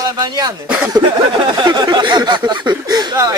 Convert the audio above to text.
Baniany. Dawaj.